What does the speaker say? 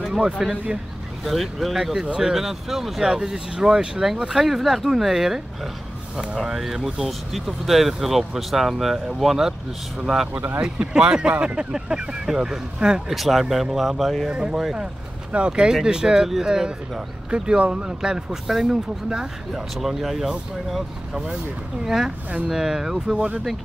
Een mooi filmpje. Kijk, Wil je dat wel? Je bent aan het filmen zelf. Ja, dit is Roy Seleng. Wat gaan jullie vandaag doen, heren? Ja, wij moeten onze titel verdedigen, Rob. We staan one-up, dus vandaag wordt een eitje parkbaan. Ja, ik sluit me helemaal aan bij Mark. Nou, oké, dus Ik denk niet dat jullie het redden vandaag. Kunt u al een kleine voorspelling doen voor vandaag? Ja, zolang jij je hoofdpijn houdt, gaan wij winnen. Ja, en hoeveel wordt het, denk je?